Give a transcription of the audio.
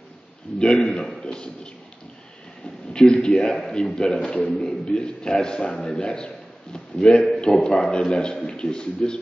Dönüm noktasıdır. Türkiye İmparatorluğu bir tersaneler ve tophaneler ülkesidir.